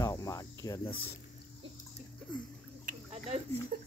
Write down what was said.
Oh my goodness. I know.